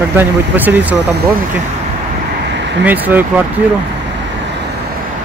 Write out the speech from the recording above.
Когда-нибудь поселиться в этом домике, иметь свою квартиру.